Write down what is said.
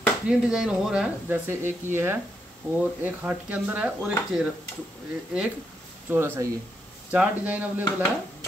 3 design और है, जैसे एक ये है और एक हार्ट के अंदर है और एक चेयर, एक चौरस है। ये 4 डिज़ाइन अवेलेबल है।